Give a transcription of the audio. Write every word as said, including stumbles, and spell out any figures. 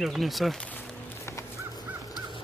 Good afternoon, sir.